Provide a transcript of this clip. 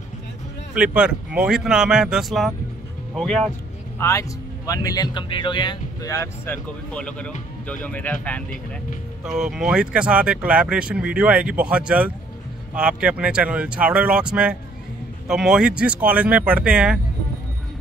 Flipper मोहित नाम है, 10 लाख हो गया आज। आज 1 मिलियन कंप्लीट हो गए हैं। तो यार सर को भी फॉलो करो जो जो मेरा फ़ैन देख रहे हैं। तो मोहित के साथ एक कोलैबोरेशन वीडियो आएगी बहुत जल्द आपके अपने चैनल छाबड़ा व्लॉग्स में। तो मोहित जिस कॉलेज में पढ़ते हैं।